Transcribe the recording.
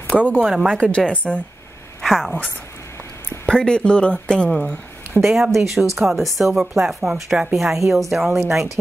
Girl, we're going to Michael Jackson house. PrettyLittleThing. They have these shoes called the Silver Platform Strappy High Heels. They're only